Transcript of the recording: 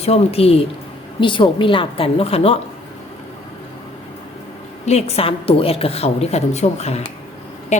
ชมที่มีโชคมีลาภกันเนาะค่ะเนาะ เลข3ตัวแอดกับเขาด้วยค่ะท่านผู้ชมค่ะ แอ